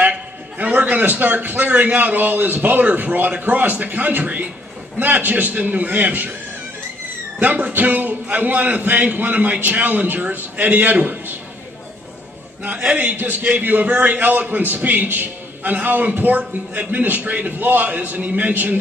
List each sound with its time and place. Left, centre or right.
0.6 s a man's voice: right
7.3 s a man's voice: right
13.0 s a man's voice: right